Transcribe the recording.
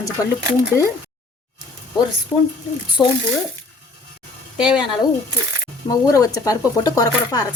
5 பல்லு பூண்டு, 1 ஸ்பூன் சோம்பு, தேவையான அளவு உப்பு. நம்ம ஊற வச்ச பருப்பை போட்டு கொர கொரப்பாக.